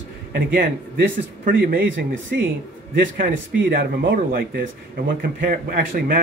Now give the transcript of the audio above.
And again, this is pretty amazing to see this kind of speed out of a motor like this. And when actually